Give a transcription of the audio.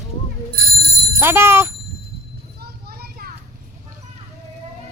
Tata.